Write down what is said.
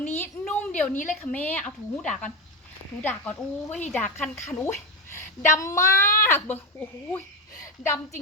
นี้นุ่มเดี๋ยวนี้เลยค่ะแม่เอาถูหูดากก่อน ถูดากก่อนอุ้ยดากคันคันอุ้ย ดำมากเบอร์โอ้ย ดำจ